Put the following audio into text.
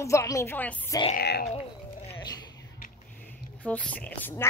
Vão me vencer. Vocês não.